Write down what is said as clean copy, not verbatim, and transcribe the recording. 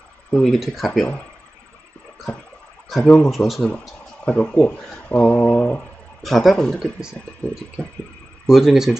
그리고 이게 되게 가벼워. 가벼운 거 좋아하시는 것 같아요. 가볍고, 바닥은 이렇게 돼 있어요. 보여드릴게요. 보여드리는 게 제일